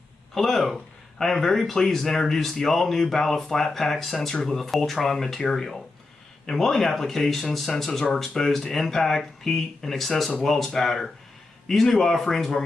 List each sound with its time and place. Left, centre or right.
0.3 s speech: centre